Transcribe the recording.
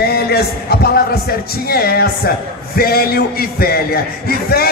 Velhas, a palavra certinha é essa, velho e velha. E velho.